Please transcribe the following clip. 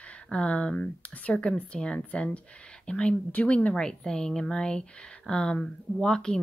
circumstance? And am I doing the right thing? Am I walking